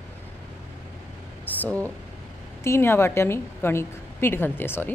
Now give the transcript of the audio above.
सो 3 ह्या वाट्या मी कणिक पीठ घालते, सॉरी.